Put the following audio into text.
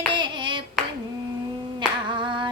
പുന്നാ.